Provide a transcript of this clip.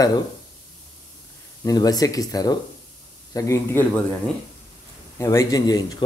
నేను బస్సు ఎక్కిస్తారు, చక్కగా ఇంటికి వెళ్ళిపోదు కానీ వైద్యం చేయించుకో.